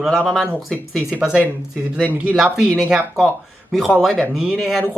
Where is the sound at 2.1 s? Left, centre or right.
Right.